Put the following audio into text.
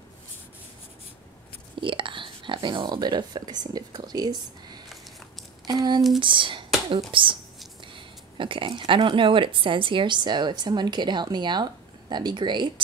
Yeah, having a little bit of focusing difficulties. And, oops. Okay, I don't know what it says here, so if someone could help me out, that'd be great.